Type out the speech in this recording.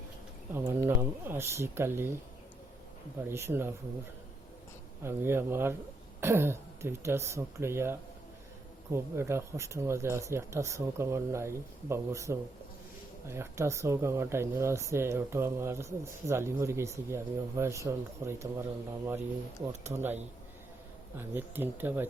আমার নাম আশিক আলী, বাড়ি সোনাপুর। আমি আমার দুইটা চোখ লইয়া খুব এটা কষ্টের মাঝে আছি। একটা চোখ আমার নাই, বাবুর চোখ, আর একটা চোখ আমার ডাইনের আছে, ওটা আমার জালি পড়ে গেছে কি, আমি অপারেশন করাইতে পারলাম না, আমার এই অর্থ নাই। আমি তিনটা।